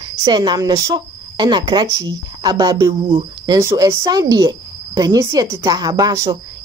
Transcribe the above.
Sɛ ɛnam ne so na krakye yi aba abɛwuo. Nanso ɛsan deɛ, panyin si ɛtete ahaban so.